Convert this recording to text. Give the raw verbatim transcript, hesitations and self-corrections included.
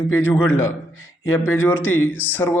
Page उघडलं. या पेजवरती सर्व.